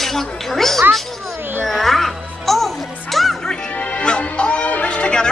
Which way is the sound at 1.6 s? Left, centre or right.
Centre.